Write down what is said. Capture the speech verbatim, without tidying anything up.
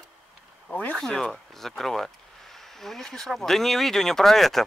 А у них Все, нет. Закрывай. У них не срабатывает. Да не видео не про это.